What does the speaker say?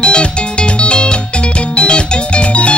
(no speech)